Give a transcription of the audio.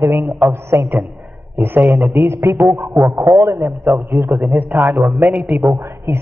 Of Satan. He's saying that these people who are calling themselves Jews, because in his time there were many people, he